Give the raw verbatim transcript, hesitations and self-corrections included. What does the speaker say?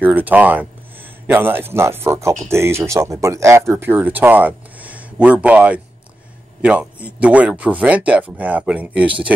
Period of time, you know, not, not for a couple of days or something, but after a period of time, whereby, you know, the way to prevent that from happening is to take